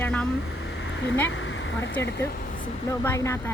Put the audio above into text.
പിന്നെ കുറച്ചെടുത്ത് സിപ്ലോ ബാഗിനകത്ത്.